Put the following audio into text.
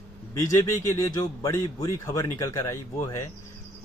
BJP के लिए जो बड़ी बुरी खबर निकल कर आई वो है।